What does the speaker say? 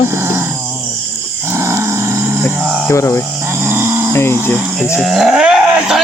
এবার হবে, এই যে হয়েছে।